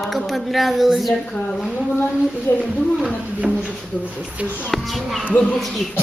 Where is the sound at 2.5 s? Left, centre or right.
Left.